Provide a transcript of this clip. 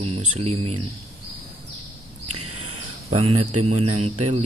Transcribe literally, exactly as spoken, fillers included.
Muslimin. Pangna teu meunang teh.